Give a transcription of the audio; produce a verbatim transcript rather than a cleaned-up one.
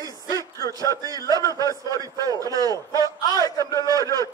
Ezekiel chapter eleven, verse forty-four. Come on. For I am the Lord your